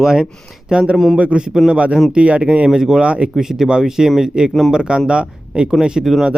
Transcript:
आहे. त्यानंतर मुंबई कृषी उत्पन्न बाजार समिती या ठिकाणी MH गोळा 2100 ते 2200, MH 1 number कांदा 1900 ते 2000.